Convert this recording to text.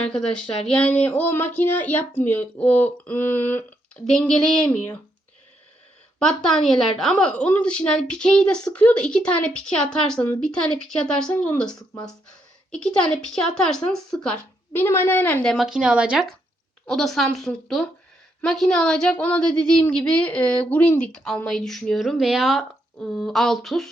Arkadaşlar. Yani o makine yapmıyor. O dengeleyemiyor. Battaniyelerde ama onun dışında hani pikeyi de sıkıyor da iki tane pike atarsanız, bir tane pike atarsanız onu da sıkmaz. İki tane pike atarsanız sıkar. Benim anneannem de makine alacak. O da Samsung'tu. Makine alacak. Ona da dediğim gibi Grundig almayı düşünüyorum veya Altus.